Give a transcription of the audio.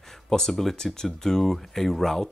Possibility to do a route.